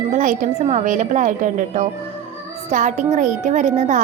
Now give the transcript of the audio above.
Simple ഐറ്റംസും available ആയിട്ടുണ്ട് കേട്ടോ. സ്റ്റാർട്ടിങ് റേറ്റ് വരുന്നത്.